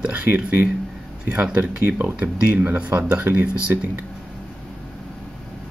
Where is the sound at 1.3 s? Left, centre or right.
Centre.